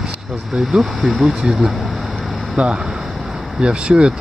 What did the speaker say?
Сейчас дойду, и будет видно. Да, я все это.